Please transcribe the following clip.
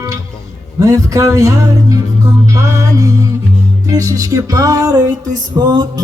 Ми в кав'ярні, в компанії, трішечки пари, той спокій.